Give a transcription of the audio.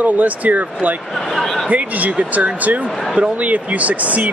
Little list here of like pages you could turn to, but only if you succeed.